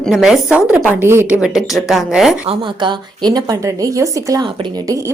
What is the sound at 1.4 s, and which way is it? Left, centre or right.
Speech, centre.